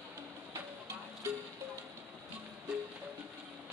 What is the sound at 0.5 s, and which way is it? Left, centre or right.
Music, right.